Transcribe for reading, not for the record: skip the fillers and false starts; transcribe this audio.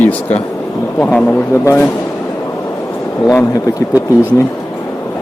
Київська. Непогано виглядає. Ланги такі потужні.